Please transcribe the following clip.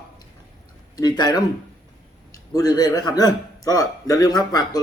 ดีใจน้ำ ผู้ถึงเลขนะครับเนอะก็อย่าลืมครับฝากกด